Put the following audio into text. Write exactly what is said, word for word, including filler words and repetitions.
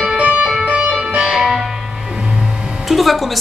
Tudo vai começar.